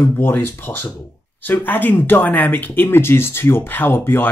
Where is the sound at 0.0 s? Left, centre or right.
Left.